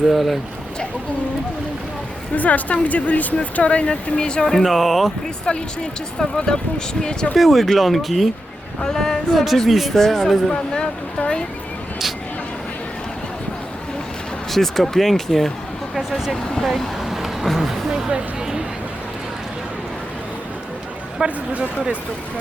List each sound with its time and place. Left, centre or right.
0.1 s speech: centre
2.3 s speech: left; by 4.6 s centre
4.6 s speech: centre
5.5 s speech: left
7.3 s speech: centre
8.8 s speech: centre
9.6 s speech: centre
9.9 s speech: centre
10.7 s speech: left
14.5 s speech: centre
16.0 s a sound: centre
16.6 s vehicle: centre
21.2 s speech: right